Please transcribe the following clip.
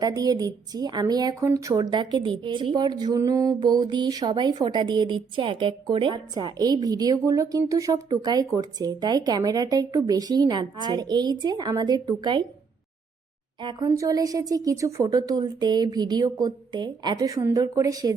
দিয়ে দিচ্ছি। আমি এখন ছোটদাকে দিচ্ছি, এরপর ঝুনু বৌদি সবাই ফোঁটা দিয়ে দিচ্ছে এক এক করে। আচ্ছা, এই ভিডিওগুলো কিন্তু সব টুকাই করছে, তাই ক্যামেরাটা একটু বেশিই নাচছে। আর এই যে আমাদের টুকাই। এখন চলে এসেছি কিছু ফটো তুলতে, ভিডিও করতে। এত সুন্দর করে।